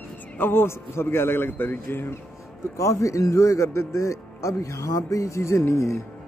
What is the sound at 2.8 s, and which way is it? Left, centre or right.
Speech, left.